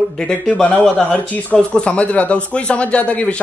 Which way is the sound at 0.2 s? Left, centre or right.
Centre.